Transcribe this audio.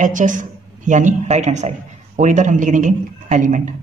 HS यानी right hand side, और इधर हम लिख देंगे एलिमेंट।